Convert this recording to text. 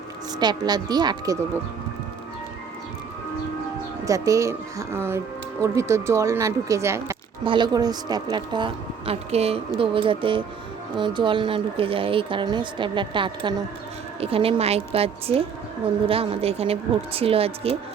Stapler দিয়ে আটকে দেবো, যাতে ওর ভিতর জল না ঢুকে যায়। ভালো করে স্ট্যাপলারটা আটকে দেবো যাতে জল না ঢুকে যায়, এই কারণে স্ট্যাপলারটা আটকানো। এখানে মাইক বাজছে বন্ধুরা, আমাদের এখানে ভোট ছিল আজকে।